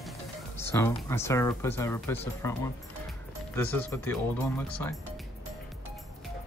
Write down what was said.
So I started replacing, I replaced the front one. This is what the old one looks like.